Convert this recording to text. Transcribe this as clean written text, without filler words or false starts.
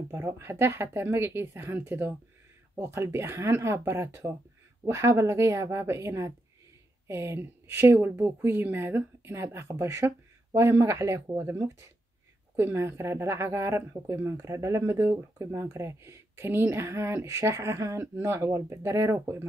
Baro haddaa xataa magaciisa hantido oo qalbi ahaan aa barato, waxaaba laga yaabaaba inaad shay walbuu ku yimaado inaad aqbasho, waayo magac lee ku wada mugta. Wuxuu ku imaan karaa dhalo cagaaran, wuxuu ku imaan karaa dhalo madow, wuxuu ku imaan karaa kaniin ahaan, shaax ahaan, nooc walba dareero ku imaan.